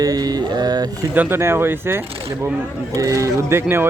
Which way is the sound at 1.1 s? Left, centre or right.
Right.